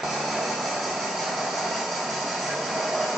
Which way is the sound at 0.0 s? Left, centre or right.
Centre.